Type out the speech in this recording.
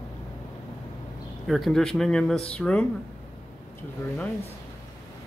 Air conditioning in this room, which is very nice.